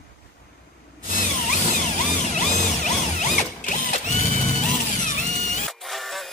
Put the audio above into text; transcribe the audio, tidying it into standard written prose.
(no speech)